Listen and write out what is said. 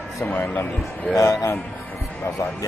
Somewhere in London. Yeah. And I was like, yeah.